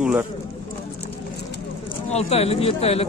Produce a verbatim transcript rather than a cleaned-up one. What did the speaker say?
Ular? Olti oylik, yetti oylik.